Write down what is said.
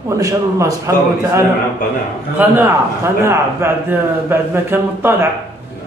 ونسأل الله سبحانه وتعالى عن قناعة. قناعة بعد ما كان مطلع.